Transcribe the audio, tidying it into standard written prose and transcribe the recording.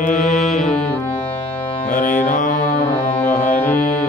Hare Ram Hare.